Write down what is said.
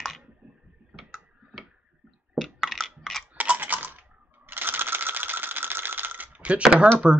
Pitch to Harper.